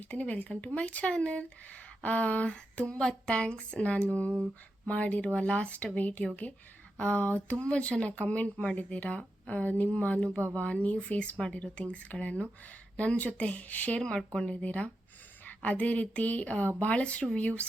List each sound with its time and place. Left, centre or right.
0.0 s speech: left
2.9 s speech: centre; by 13.9 s left
14.0 s speech: centre
14.6 s speech: left